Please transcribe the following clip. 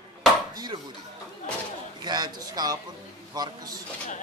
Dierenvoeding. Geiten, schapen, varkens.